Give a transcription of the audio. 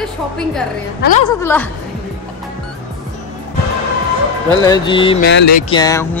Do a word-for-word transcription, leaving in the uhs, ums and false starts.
Shopping कर रहे हैं, है ना असदुल्ला? चले जी, मैं लेके आया हूँ।